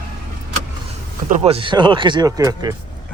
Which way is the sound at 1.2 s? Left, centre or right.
Right.